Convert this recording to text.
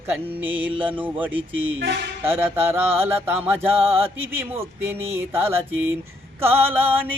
కన్నీళ్లను వడిచి తరతరాల తమ జాతి విముక్తిని తలచి కాలానికి.